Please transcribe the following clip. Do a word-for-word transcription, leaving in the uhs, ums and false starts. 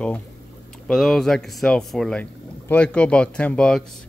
But those I could sell for like Pleco about ten bucks.